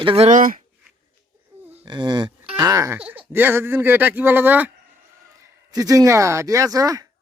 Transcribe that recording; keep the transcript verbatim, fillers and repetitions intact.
এটা ধরো। হ্যাঁ, দিয়ে আসো দিদিনকে। এটা কি বলো তো? চিচিঙ্গা। দিয়ে আসো।